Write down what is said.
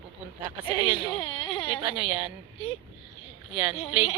Pupunta. Kasi ayan o, kita nyo yan. Yan, play.